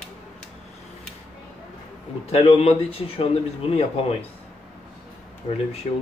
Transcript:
Bu tel olmadığı için şu anda biz bunu yapamayız. Öyle bir şey.